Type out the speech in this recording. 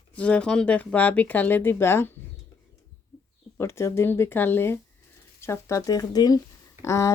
যখন দেখবা বিকালে দিবা, প্রত্যেকদিন বিকালে, সপ্তাহে একদিন। আর।